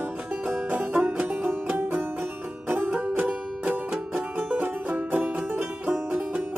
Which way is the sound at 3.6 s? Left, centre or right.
Centre.